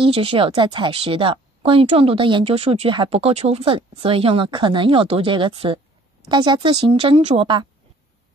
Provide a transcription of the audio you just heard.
一直是有在采食的。关于中毒的研究数据还不够充分，所以用了“可能有毒”这个词，大家自行斟酌吧。